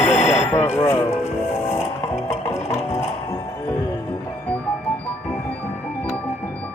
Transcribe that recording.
Missed that front row. Hey.